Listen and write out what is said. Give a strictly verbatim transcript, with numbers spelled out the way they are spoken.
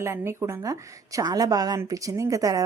అన్నీ కూడా చాలా బాగా అనిపించింది. ఇంకా తర్వాత.